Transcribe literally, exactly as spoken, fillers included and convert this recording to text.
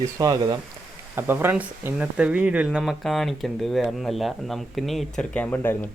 സ്വാഗതം. അപ്പോൾ ഫ്രണ്ട്സ്, ഇന്നത്തെ വീഡിയോയിൽ നമ്മൾ കാണിക്കുന്നത് വേറെ ഒന്നല്ല, നമുക്ക് നേച്ചർ ക്യാമ്പ് ഉണ്ടായിരുന്നു.